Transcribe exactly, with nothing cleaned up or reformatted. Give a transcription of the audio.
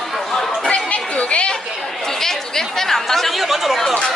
생맥 두 개, 두 개, 두 개. 쌤 안 마셔? 이거 먼저 먹고.